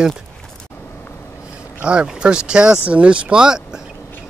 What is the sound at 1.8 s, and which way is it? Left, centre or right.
Speech, centre.